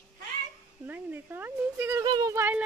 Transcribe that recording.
नहीं देखा, नीचे का मोबाइल।